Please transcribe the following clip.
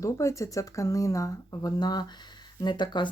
Подобається ця тканина, вона не така.